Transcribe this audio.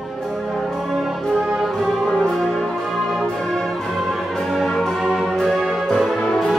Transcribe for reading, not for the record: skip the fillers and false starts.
(no speech)